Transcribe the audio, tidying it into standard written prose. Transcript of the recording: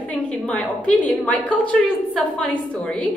I think, in my opinion, my culture, it's a funny story.